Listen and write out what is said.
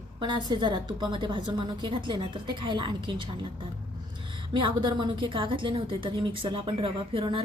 पण असे जरा तुपामध्ये भाजून मनुके घातले ना तर ते खायला आणखीन छान लागतात. मी अगोदर मनुके का घातले नव्हते, तर हे मिक्सरला आपण रवा फिरवणार.